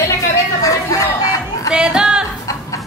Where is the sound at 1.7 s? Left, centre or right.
Centre.